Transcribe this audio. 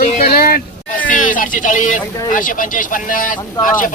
35, 840, 845, 50, 800.